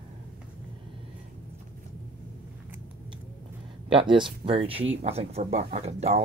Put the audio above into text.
Got this very cheap, I think for about like $1.